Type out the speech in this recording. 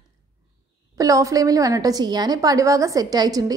ഇപ്പോൾ ലോ ഫ്ലെയിമിൽ വേണം കേട്ടോ ചെയ്യാൻ. ഇപ്പോൾ അടിഭാഗം സെറ്റായിട്ടുണ്ട്.